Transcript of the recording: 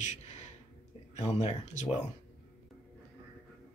On there as well.